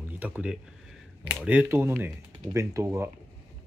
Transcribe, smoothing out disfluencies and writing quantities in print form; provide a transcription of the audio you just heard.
2択で、冷凍のね、お弁当が。